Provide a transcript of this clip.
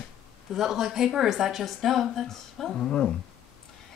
Does that look like paper or is that just, no, that's, well. I don't know.